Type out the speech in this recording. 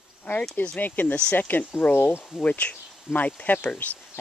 Art is making the second row, which my peppers.